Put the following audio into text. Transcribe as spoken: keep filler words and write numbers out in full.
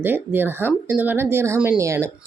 ദിർഹം എന്ന് പറഞ്ഞാൽ ദിർഹം തന്നെയാണ്.